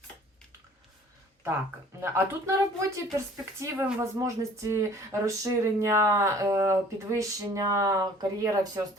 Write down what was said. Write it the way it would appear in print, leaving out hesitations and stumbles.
Так, а тут на роботі перспективи, возможності розширення, підвищення, кар'єра, все.